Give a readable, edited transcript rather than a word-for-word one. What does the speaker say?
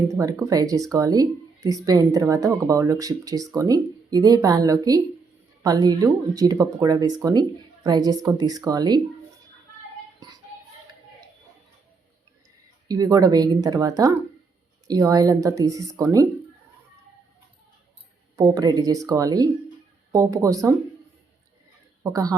వరకు ఫ్రై చేసుకోవాలి. క్రిస్పీ అయిన తర్వాత ఒక బౌల్లోకి షిఫ్ట్ చేసుకొని ఇదే ప్యాన్లోకి పల్లీలు, జీడిపప్పు కూడా వేసుకొని ఫ్రై చేసుకొని తీసుకోవాలి. ఇవి కూడా వేగిన తర్వాత ఈ ఆయిల్ అంతా తీసేసుకొని పోపు రెడీ చేసుకోవాలి. పోపు కోసం ఒక